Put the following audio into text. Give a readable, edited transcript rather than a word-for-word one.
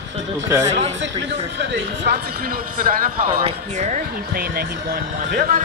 So this is how you increase your speed. 20 Minuten für dich, 20 Minuten für deine Power. So right here, he's saying that he's going 1.